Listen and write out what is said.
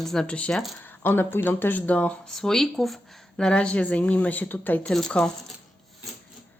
Znaczy się, one pójdą też do słoików. Na razie zajmijmy się tutaj tylko.